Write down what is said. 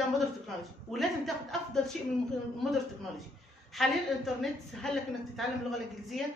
Modern technology، ولازم تاخد أفضل شيء من modern technology. حاليا الإنترنت سهل لك انك تتعلم اللغة الإنجليزية.